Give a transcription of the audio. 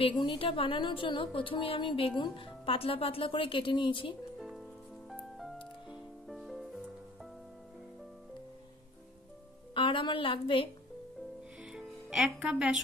বেগুনিটা বানানোর জন্য প্রথমে আমি বেগুন পাতলা পাতলা করে কেটে নিয়েছি। আর আমার লাগবে 1 কাপ বেসন।